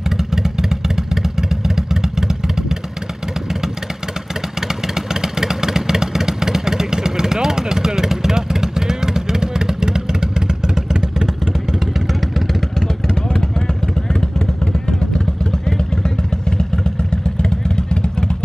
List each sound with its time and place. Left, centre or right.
0.2 s vehicle: centre
4.6 s vehicle: centre
11.8 s vehicle: centre
12.7 s vehicle: centre